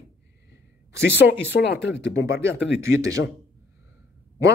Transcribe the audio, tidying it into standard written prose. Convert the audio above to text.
Ils sont là en train de te bombarder, en train de tuer tes gens. Moi,